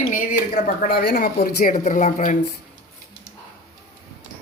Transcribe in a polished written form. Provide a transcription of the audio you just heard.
மீதி இருக்கிற பக்கோடாவே நம்ம பொரித்து எடுத்துடலாம் ஃப்ரெண்ட்ஸ்.